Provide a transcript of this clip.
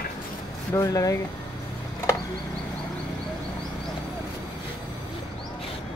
डोरी लगाएगी।